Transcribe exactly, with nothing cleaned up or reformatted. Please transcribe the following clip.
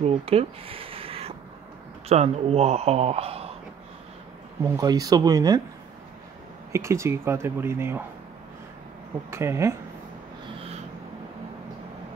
이렇게 짠! 와, 뭔가 있어 보이는 패키지가 돼버리네요. 이렇게.